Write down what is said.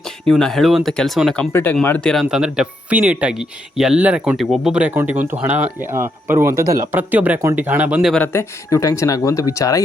ನೀವು ನಾ ಹೇಳುವಂಥ ಕೆಲಸವನ್ನು ಕಂಪ್ಲೀಟಾಗಿ ಮಾಡ್ತೀರಾ ಅಂತಂದರೆ ಡೆಫಿನೇಟಾಗಿ ಎಲ್ಲರ ಅಕೌಂಟಿಗೆ, ಒಬ್ಬೊಬ್ಬರ ಅಕೌಂಟಿಗಂತೂ ಹಣ ಬರುವಂಥದ್ದಲ್ಲ, ಪ್ರತಿಯೊಬ್ಬರ ಅಕೌಂಟಿಗೆ ಹಣ ಬಂದೇ ಬರುತ್ತೆ. ನೀವು ಟೆನ್ಷನ್ ಆಗುವಂಥ ವಿಚಾರ.